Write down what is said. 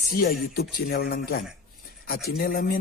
Isi a-YouTube channel nangklang. A-channel amen.